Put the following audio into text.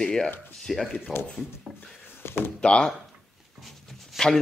Sehr, sehr getroffen. Und da kann ich